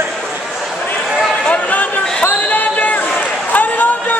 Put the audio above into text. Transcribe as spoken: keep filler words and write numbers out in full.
Cut it under, cut it under, cut it under.